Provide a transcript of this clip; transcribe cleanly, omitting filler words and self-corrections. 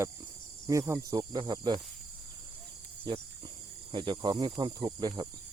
มีความสุขนะครับเด้อ อย่า ให้เจ้าของมีความทุกข์เลยครับ